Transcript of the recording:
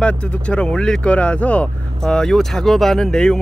두둑처럼 올릴 거라서 요 작업하는 내용.